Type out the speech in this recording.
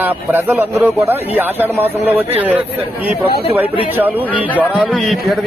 ప్రజలందరూ కూడా ఈ ఆషాఢ మాసంలో వచ్చే ఈ ప్రకృతి వైపరీత్యాలు, ఈ జ్వరాలు, ఈ పీడ.